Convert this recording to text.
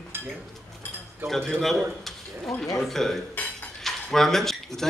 Yeah. Got to do another? Oh, yes. Okay. Well, I mentioned.